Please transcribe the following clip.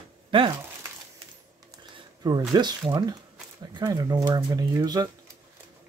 Now, for this one, I kind of know where I'm going to use it.